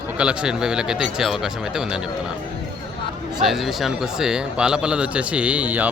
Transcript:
1,80,000కి అయితే ఇచ్చే అవకాశం అయితే ఉందని చెప్తున్నారు. సైజు విషయానికి వస్తే పాలపల్లది వచ్చేసి.